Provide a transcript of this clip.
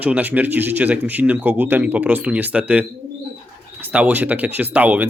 Na śmierć i życie z jakimś innym kogutem i po prostu niestety stało się tak, jak się stało. Więc